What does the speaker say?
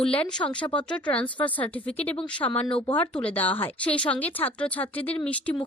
মূল্যায়ন শংসাপত্র, transfer certificate এবং সামান্য উপহার তুলে দেওয়া হয়। সেই সঙ্গে ছাত্রছাত্রীদের মিষ্টি।